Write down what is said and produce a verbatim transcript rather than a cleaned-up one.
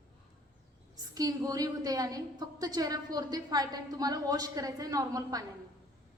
Skin गोरी होते याने. फक्त चेहरा फोर ते फाय टाइम तुम्हाला वॉश करायचा आहे नॉर्मल पाण्याने.